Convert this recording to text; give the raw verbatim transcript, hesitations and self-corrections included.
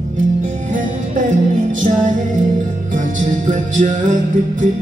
ไม่เห็นเป็นอย่างใจ รักเธอรักเจอปิดปิด.